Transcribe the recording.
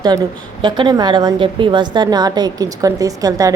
ఎక్కడ మేడం అని చెప్పి వసుధారని ఆటో ఎక్కించుకొని తీసుకెళ్తాడు.